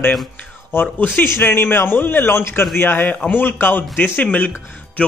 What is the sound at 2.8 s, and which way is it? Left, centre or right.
A man's voice, left.